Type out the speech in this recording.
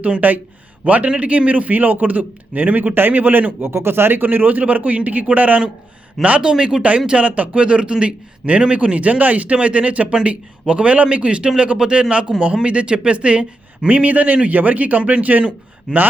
ఉంటాయి. వాటన్నిటికీ మీరు ఫీల్ అవ్వకూడదు. నేను మీకు టైం ఇవ్వలేను. ఒక్కొక్కసారి కొన్ని రోజుల వరకు ఇంటికి కూడా రాను. నాతో మీకు టైం చాలా తక్కువే దొరుకుతుంది. నేను మీకు నిజంగా ఇష్టమైతేనే చెప్పండి. ఒకవేళ మీకు ఇష్టం లేకపోతే నాకు మొహం మీదే చెప్పేస్తే మీ మీద నేను ఎవరికీ కంప్లైంట్ చేయను. నా